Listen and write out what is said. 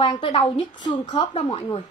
Quan tới đau nhức xương khớp đó mọi người.